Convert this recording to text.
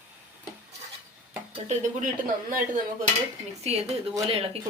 എന്നിട്ട് ഇതും കൂടി ഇട്ട് നന്നായിട്ട് നമുക്കൊന്ന് മിക്സ് ചെയ്ത് ഇതുപോലെ ഇളക്കി.